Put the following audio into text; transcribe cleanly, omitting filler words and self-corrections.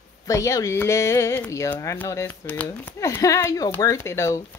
For your love. Yo, I know that's real. You are worth it, though.